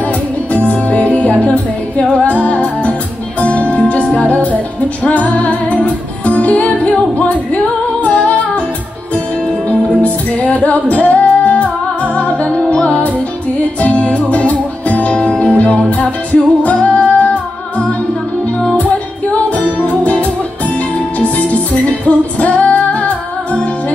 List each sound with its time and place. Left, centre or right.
0.5 s music: left
9.7 s music: left
15.1 s music: centre
19.8 s music: left
22.0 s music: left